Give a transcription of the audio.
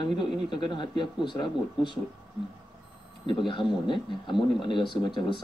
Hidup ini kadang-kadang hati aku serabut, kusut. Dia panggil hamun. Hamun ni maknanya rasa macam resah.